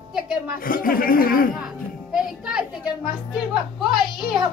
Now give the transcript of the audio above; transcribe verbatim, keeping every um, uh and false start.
Te ke masiwa he tānga. He ikai te ke masiwa koe iha.